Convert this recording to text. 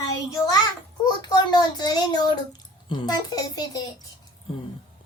ಅಯ್ಯೋ, ಕೂತ್ಕೊಂಡು ಒಂದ್ಸಲಿ ನೋಡು. ನಾನು ಸೆಲ್ಫಿ ತೆಗಿತೀನಿ.